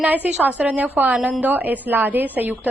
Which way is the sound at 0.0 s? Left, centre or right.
Right.